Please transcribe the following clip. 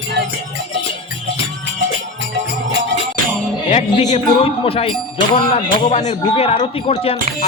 একদিকে পুরোহিত মশাই জগন্নাথ ভগবানের ভোগের আরতি করছেন।